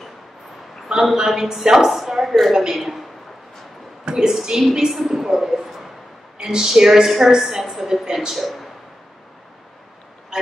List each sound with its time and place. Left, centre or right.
1.1 s a woman's voice: centre
4.0 s a woman's voice: centre
10.3 s a sound: centre